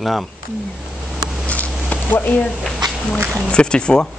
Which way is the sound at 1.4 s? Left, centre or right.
Left.